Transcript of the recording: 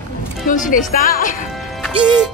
表紙でした。